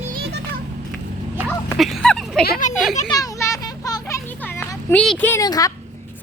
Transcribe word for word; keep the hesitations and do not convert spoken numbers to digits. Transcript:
นี้ก็ต้อง เดี๋ยว งั้นวันนี้ก็ต้องลากันพอแค่นี้ก่อนนะครับ มีอีกที่หนึ่งครับ